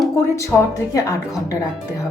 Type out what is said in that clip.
করে 6 থেকে 8 ঘন্টা রাখতে হবে।